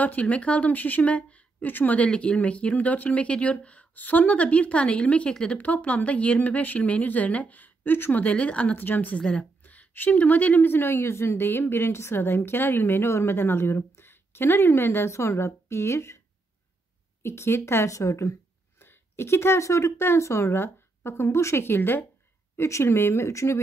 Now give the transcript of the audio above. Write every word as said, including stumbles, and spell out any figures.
dört ilmek aldım şişime. üç modellik ilmek yirmi dört ilmek ediyor. Sonuna da bir tane ilmek ekledim. Toplamda yirmi beş ilmeğin üzerine üç modeli anlatacağım sizlere. Şimdi modelimizin ön yüzündeyim. Birinci sıradayım. Kenar ilmeğini örmeden alıyorum. Kenar ilmeğinden sonra bir, iki ters ördüm. iki ters ördükten sonra bakın bu şekilde üç ilmeğimi üçünü